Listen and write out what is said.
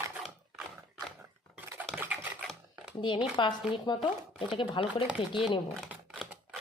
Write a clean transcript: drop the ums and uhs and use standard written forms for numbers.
দিয়ে আমি 5 মিনিট মতো এটাকে ভালো করে ফেটিয়ে নেব।